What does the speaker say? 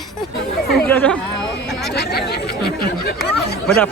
શું કહે છે બધા?